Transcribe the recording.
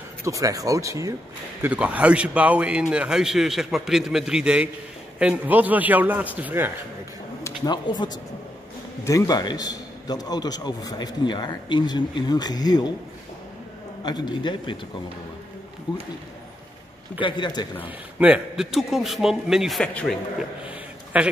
Tot vrij groot zie je. Je kunt ook al huizen bouwen in huizen, zeg maar, printen met 3D. En wat was jouw laatste vraag, Mike? Nou, of het denkbaar is dat auto's over 15 jaar in hun geheel uit een 3D-printer komen rollen. Hoe kijk je daar tegenaan? Nou ja, de toekomst van manufacturing. Ja.